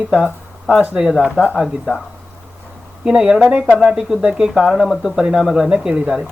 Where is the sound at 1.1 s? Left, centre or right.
Centre.